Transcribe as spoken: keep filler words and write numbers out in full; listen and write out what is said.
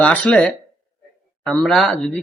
আসলে আমরা যদি।